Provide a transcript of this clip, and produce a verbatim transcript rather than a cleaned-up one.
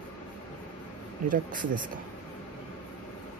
リラックスですか。